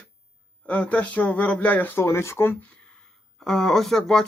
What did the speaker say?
Те, що виробляє сонечко. Ось як бачите.